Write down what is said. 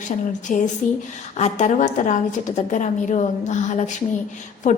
చేసి ఆ తర్వాత రావి చెట్టు దగ్గర మీరు మహాలక్ష్మి ఫోటో.